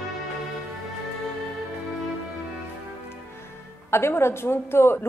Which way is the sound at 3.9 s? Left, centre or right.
Left.